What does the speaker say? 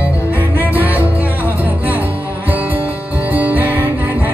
Na, na, na, na, na, na, na, na.